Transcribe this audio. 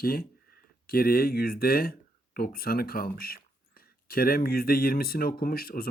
Ki geriye %90'ı kalmış. Kerem %20'sini okumuş. O zaman